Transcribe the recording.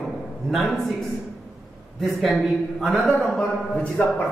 96. This can be another number which is a